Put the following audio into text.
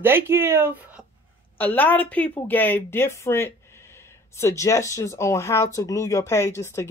A lot of people gave different suggestions on how to glue your pages together.